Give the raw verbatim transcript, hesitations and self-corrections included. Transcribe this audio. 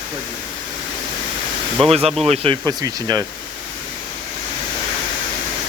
Бо ви забули, що і посвідчення.